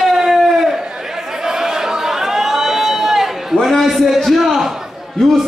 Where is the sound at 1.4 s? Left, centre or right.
Centre.